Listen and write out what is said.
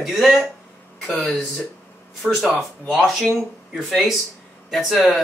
Do that because first off, washing your face, that's a